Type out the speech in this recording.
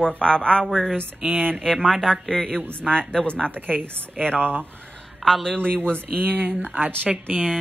Or 5 hours. And at my doctor, that was not the case at all. I literally was in, I checked in.